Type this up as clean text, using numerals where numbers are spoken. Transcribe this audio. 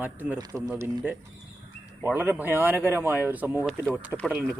മാറ്റി നിർത്തുന്നതിന്റെ വളരെ ഭയാനകരമായ ഒരു സമൂഹത്തിന്റെ ഒറ്റപ്പെടൽ.